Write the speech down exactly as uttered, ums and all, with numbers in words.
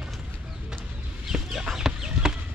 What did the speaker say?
Yeah.